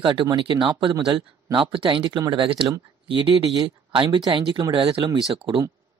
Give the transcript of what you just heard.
காற்று மணிக்கு 40 முதல் 45 கிலோமீட்டர் வேகத்திலும் இடையிடையே 55 கிலோமீட்டர் வேகத்திலும் வீசக்கூடும்.